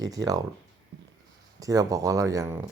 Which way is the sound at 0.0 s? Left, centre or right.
Centre.